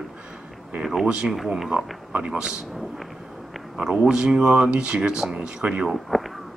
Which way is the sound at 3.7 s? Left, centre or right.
Centre.